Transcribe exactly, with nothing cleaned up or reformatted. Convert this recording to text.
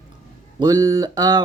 কুল।